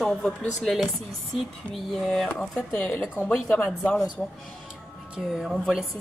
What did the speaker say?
On va plus le laisser ici, puis en fait, le combat il est comme à 10h le soir. Fait que, on va laisser.